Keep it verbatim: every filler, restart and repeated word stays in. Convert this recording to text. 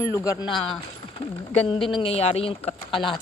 Lugar na ganun din nangyayari yung kalahati.